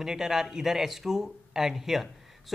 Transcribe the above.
Are either S2 and here. So